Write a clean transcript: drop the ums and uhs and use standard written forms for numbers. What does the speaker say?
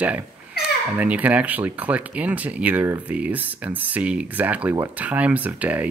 Day. And then you can actually click into either of these and see exactly what times of day.